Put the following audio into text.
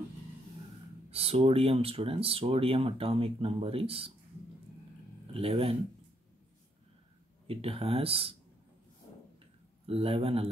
Sodium, students, sodium atomic number is 11. It has 11.